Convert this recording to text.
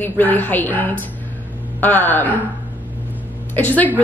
Really heightened. It's just like